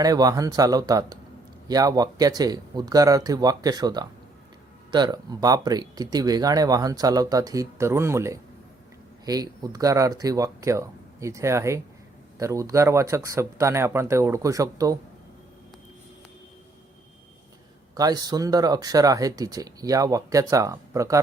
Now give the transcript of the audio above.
वाहन चालवतात या वाक्याचे उद्गारार्थी वाक्य शोधा. तर बापरे, किती वेगाने वाहन चालवतात ही तरुण मुले, हे उद्गारार्थी वाक्य इथे आहे. तर उद्गारवाचक शब्दाने आपण ते ओळखू शकतो. काय सुंदर अक्षर आहे तिचे या वाक्याचा प्रकार.